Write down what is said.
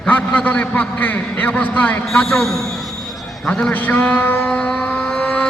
ঘাটলা দলের পক্ষে। এই অবস্থায় কাজলের।